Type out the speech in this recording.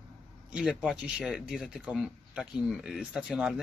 Ile płaci się dietetykom takim stacjonarnym?